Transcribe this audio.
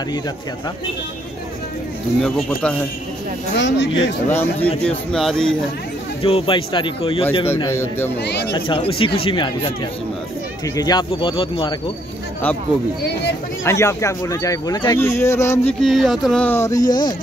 रही रथ यात्रा? दुनिया को पता है, राम जी के उसमें आ रही है, जो 22 तारीख को अयोध्या में हो रहा है। अच्छा, उसी खुशी में आ रही रथ यात्रा। ठीक है जी, आपको बहुत बहुत मुबारक हो। आपको भी। हाँ जी, आप क्या बोलना चाहे? ये राम जी की यात्रा आ रही है।